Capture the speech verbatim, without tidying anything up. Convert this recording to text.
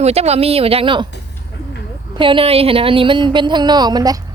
หูจักว่ามีบ่จักเนาะ แถวในหั่นนะอันนี้มันเป็นทางนอกมันได้